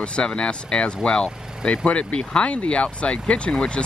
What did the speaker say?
7S as well. They put it behind the outside kitchen, which is